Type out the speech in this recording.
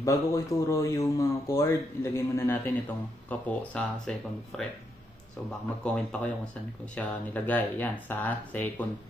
Bago ko ituro yung mga chord, ilagay muna natin itong kapo sa second fret. So baka mag-comment pa kayo kung saan ko siya nilagay. Yan, sa second.